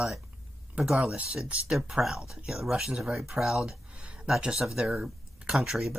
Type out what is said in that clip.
But regardless, they're proud. You know, the Russians are very proud, not just of their country, but